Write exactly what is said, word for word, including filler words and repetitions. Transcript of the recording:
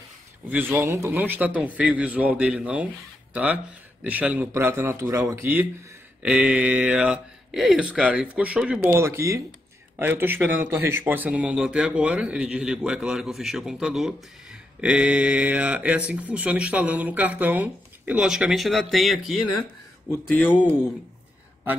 O visual não, não está tão feio o visual dele não, tá? Deixar ele no prata natural aqui. É... E é isso, cara. E ficou show de bola aqui. Aí eu tô esperando a tua resposta, você não mandou até agora. Ele desligou, é claro que eu fechei o computador. É, é assim que funciona instalando no cartão. E logicamente ainda tem aqui, né, o teu